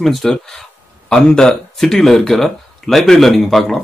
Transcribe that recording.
அந்த சிட்டில இருக்கிற லைப்ரரியில நீங்க பார்க்கலாம்.